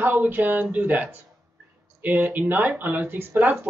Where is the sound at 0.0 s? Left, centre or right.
Right.